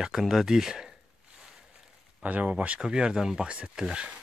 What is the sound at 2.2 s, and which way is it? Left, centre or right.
Speech, right.